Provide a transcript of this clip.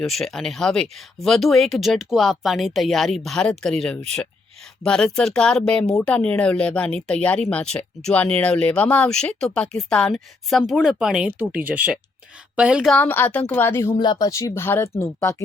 છે અને હવે વધુ એક ઝટકો આપવાની તૈયારી ભારત કરી રહ્યું છે. ભારત સરકાર બે મોટા નિર્ણયો લેવાની તૈયારીમાં છે. જો આ નિર્ણયો લેવામાં આવશે તો પાકિસ્તાન સંપૂર્ણપણે તૂટી જશે. પહેલગામ આતંકવાદી હુમલા પછી ભારતનું પાકિસ્તાન.